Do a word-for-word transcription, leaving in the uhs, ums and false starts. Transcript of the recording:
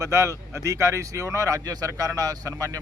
બદલ અધિકારીશ્રીઓનો, રાજ્ય સરકારના સન્માન્ય.